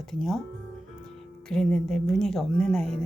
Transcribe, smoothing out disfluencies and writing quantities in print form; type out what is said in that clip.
거든요. 그랬는데 무늬가 없는 아이는.